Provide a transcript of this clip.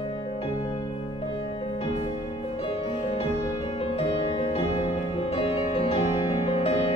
(no speech)